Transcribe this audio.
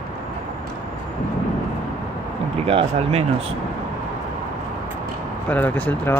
Complicadas al menos para lo que es el trabajo.